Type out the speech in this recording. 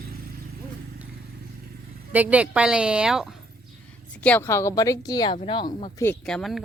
เด็กๆไปแล้ว สิเกี่ยวเขาก็บ่ได้เกี่ยวพี่น้องมักผิกกะมัน